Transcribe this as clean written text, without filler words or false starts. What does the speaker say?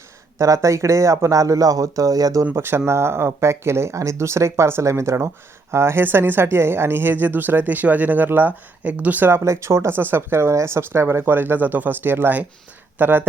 तर आता इकडे आपण आलेलो आहोत, या दोन पक्ष्यांना पॅक केलं आहे आणि दुसरं एक पार्सल आहे मित्रांनो. हे सनीसाठी आहे आणि हे जे दुसरं आहे ते शिवाजीनगरला एक दुसरा आपला एक छोटासा सबस्क्रायबर आहे, कॉलेजला जातो, फर्स्ट इयरला आहे. तर.